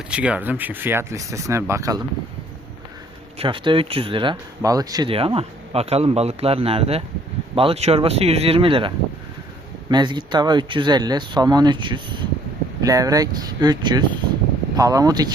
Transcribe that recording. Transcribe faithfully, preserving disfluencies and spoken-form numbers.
Balıkçı gördüm. Şimdi fiyat listesine bir bakalım. Köfte üç yüz lira. Balıkçı diyor ama bakalım balıklar nerede? Balık çorbası yüz yirmi lira. Mezgit tava üç yüz elli, somon üç yüz, levrek üç yüz, palamut iki.